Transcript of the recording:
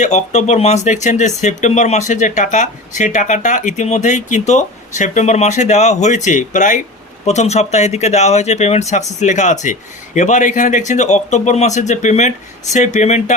October মাস দেখছেন যে September মাসে যে টাকা, সেই টাকাটা ইতিমধ্যেই কিন্তু সেপ্টেম্বর মাসে দেওয়া হয়েছে, প্রায় প্রথম সপ্তাহের দিকে দেওয়া হয়েছে, পেমেন্ট সাকসেস লেখা আছে। এবার এখানে দেখছেন যে অক্টোবর মাসের যে পেমেন্ট, সেই পেমেন্টটা।